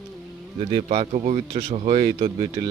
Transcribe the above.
যদি পাক পবিত্র সহ এই তদবিরটি।